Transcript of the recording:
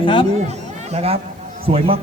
ครับ นะครับ สวยมาก